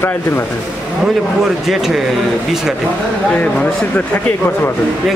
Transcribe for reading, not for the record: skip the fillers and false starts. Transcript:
Trial दिनुभएको थियो? मैले पोहोर जेठ 20 गते। ए, भनेपछि त ठ्याक्कै एक वर्ष भयो। एक।